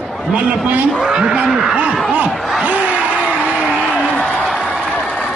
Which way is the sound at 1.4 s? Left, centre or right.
Centre.